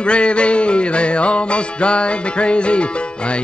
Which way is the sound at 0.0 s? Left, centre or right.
Left.